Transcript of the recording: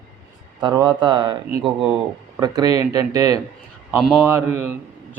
తర్వాత ఇంకొక ప్రక్రియ ఏంటంటే అమ్మవారు.